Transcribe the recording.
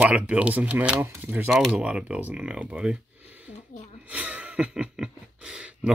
Lot of bills in the mail? There's always a lot of bills in the mail, buddy. Yeah. No.